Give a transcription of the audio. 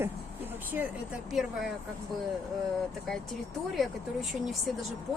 И вообще это первая как бы такая территория, которую еще не все даже.